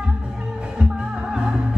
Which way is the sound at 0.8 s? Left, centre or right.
Centre.